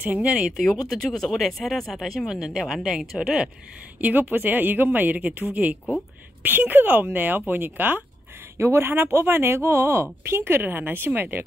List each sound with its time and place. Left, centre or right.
0.0 s speech: centre
0.8 s speech: centre
2.2 s speech: centre
4.0 s speech: right
8.5 s speech: right